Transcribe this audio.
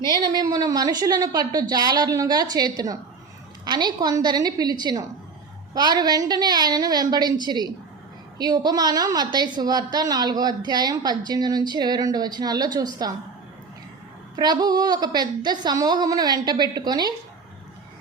నేను మిమ్మును మనుషులను పట్టు జాలరులుగా చేతును అని కొందరిని పిలిచెను. వారు వెంటనే ఆయనను వెంబడించిరి. ఈ ఉపమానం మత్తయి సువార్త 4వ అధ్యాయం 18 నుంచి 22 వచనాల్లో చూస్తాం. ప్రభువు ఒక పెద్ద సమూహమును వెంటబెట్టుకొని.